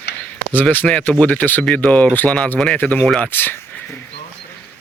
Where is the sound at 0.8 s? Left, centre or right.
Centre; by 3.6 s left.